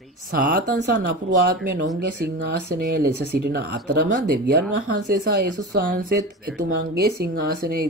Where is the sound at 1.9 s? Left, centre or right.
Right.